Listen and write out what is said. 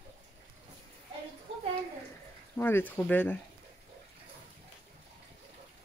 Elle est trop belle. Ouais, elle est trop belle.